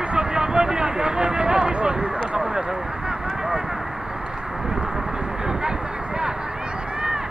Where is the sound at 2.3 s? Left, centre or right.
Right.